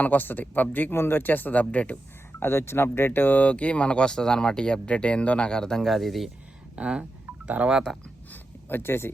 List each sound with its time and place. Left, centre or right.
0.0 s speech: left
0.9 s speech: left
2.4 s speech: left
3.3 s speech: left
5.8 s speech: centre
6.7 s speech: centre
7.9 s speech: centre
8.3 s a sound: left